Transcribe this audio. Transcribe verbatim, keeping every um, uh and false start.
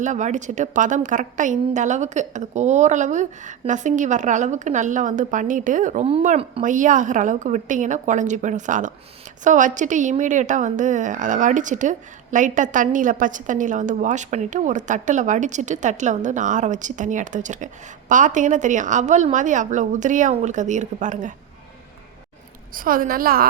வடிச்சிட்டு பதம் கரெக்டாக இந்த அளவுக்கு, அதுக்கு ஓரளவு நசுங்கி வர்ற அளவுக்கு நல்லா வந்து பண்ணிவிட்டு ரொம்ப மையாகிற அளவுக்கு விட்டிங்கன்னா குழஞ்சி போயிடும் சாதம். ஸோ வச்சுட்டு இமீடியட்டாக வந்து அதை வடிச்சிட்டு லைட்டாக தண்ணியில், பச்சை தண்ணியில் வந்து வாஷ் பண்ணிவிட்டு ஒரு தட்டில் வடிச்சிட்டு தட்டில் வந்து நான் ஆற வச்சு தனியாக எடுத்து வச்சுருக்கேன். பார்த்தீங்கன்னா தெரியும், அவல் மாதிரி அவ்வளோ உதிரியாக உங்களுக்கு அது இருக்குது பாருங்கள். ஸோ அது நல்லா.